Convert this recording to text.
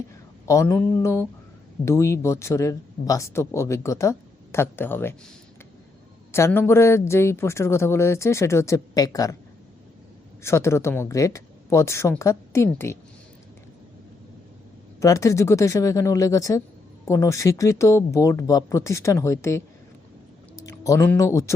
অনূন্য 2 বছরের বাস্তব অভিজ্ঞতা থাকতে হবে। 4 নম্বরে যেই পোস্টের কথা বলা হয়েছে সেটা হচ্ছে প্যাকার, 17তম গ্রেড, পদ সংখ্যা 3টি। প্রার্থীর যোগ্যতা হিসেবে এখানে উল্লেখ আছে, কোনো স্বীকৃত বোর্ড বা প্রতিষ্ঠান হইতে অনন্য উচ্চ।